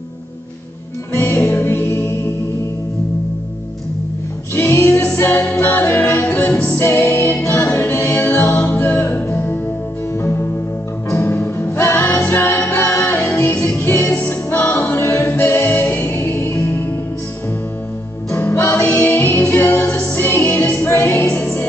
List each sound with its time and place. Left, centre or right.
1.1 s music: left
4.6 s music: left
11.2 s music: left
12.5 s a capella: left
13.4 s music: left
14.5 s choir: left
15.2 s music: left
18.4 s music: left
21.3 s music: centre